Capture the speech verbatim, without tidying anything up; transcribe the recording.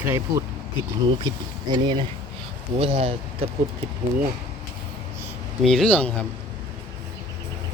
ใครพูดผิดหูผิดไอ้นี่นะ โอ้ถ้าถ้าพูดผิดหู มีเรื่องครับ